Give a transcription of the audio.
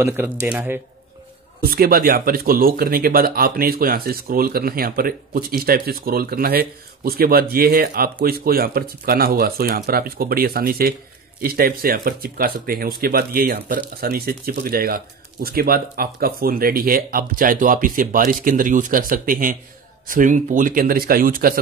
बंद कर देना है। उसके बाद यहाँ पर इसको लॉक करने के बाद आपने इसको यहाँ से स्क्रॉल करना है, यहाँ पर कुछ इस टाइप से स्क्रॉल करना है। उसके बाद ये है आपको इसको यहाँ पर चिपकाना होगा। सो यहाँ पर आप इसको बड़ी आसानी से इस टाइप से यहाँ पर चिपका सकते हैं। उसके बाद ये यहाँ पर आसानी से चिपक जाएगा। उसके बाद आपका फोन रेडी है। अब चाहे तो आप इसे बारिश के अंदर यूज कर सकते हैं, स्विमिंग पूल के अंदर इसका यूज कर सकते।